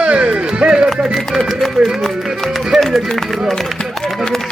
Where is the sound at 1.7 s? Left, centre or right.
Centre.